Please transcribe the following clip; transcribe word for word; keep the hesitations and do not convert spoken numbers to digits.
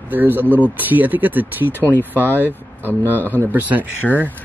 There's a little T, I think it's a T twenty-five. I'm not a hundred percent sure.